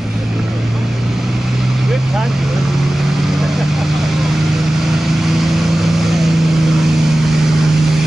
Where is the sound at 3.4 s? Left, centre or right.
Centre.